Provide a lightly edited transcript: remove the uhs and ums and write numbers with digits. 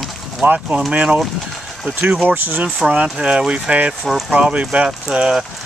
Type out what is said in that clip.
Lachlan Menold. The two horses in front we've had for probably about